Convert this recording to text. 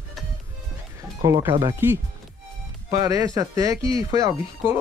Colocada aqui, parece até que foi alguém que colocou.